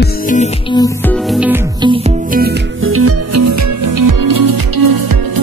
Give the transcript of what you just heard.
(no speech)